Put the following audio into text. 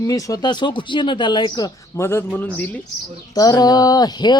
मी स्वतः स्वखुशीनं त्याला एक मदत म्हणून दिली. तर हे.